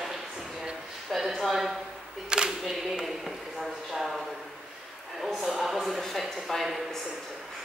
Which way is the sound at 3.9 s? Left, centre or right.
Centre.